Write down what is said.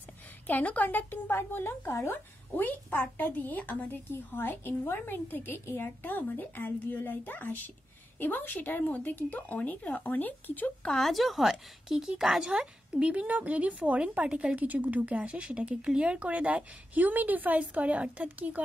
কেন conducting part বললাম? কারণ ওই পার্টটা দিয়ে আমাদের কি হয়, এনভায়রনমেন্ট থেকে এয়ারটা আমাদের অ্যালভিওলাইতে আসে এবং সেটার মধ্যে কিন্তু অনেক অনেক কিছু কাজও হয়। কি কি কাজ হয়? বিভিন্ন যদি ফরেন পার্টিকেল কিছু ঢুকে আসে সেটাকে ক্লিয়ার করে দেয়, হিউমিডিফাইজ করে, অর্থাৎ কি করে?